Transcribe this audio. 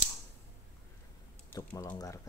Untuk melonggarkan.